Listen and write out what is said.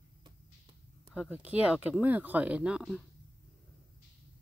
ข้อยก็เคลียร์ออกจากมือข่อยเนาะ